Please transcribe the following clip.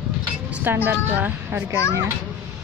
Standar lah harganya.